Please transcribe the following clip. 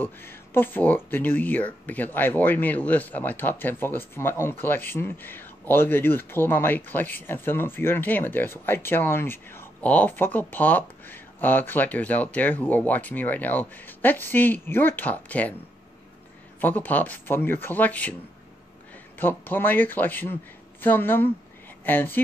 Before the new year, because I've already made a list of my top 10 Funkos for my own collection. All I'm going to do is pull them out of my collection and film them for your entertainment there. So I challenge all Funko Pop collectors out there who are watching me right now. Let's see your top 10 Funko Pops from your collection. Pull them out of your collection, film them, and see.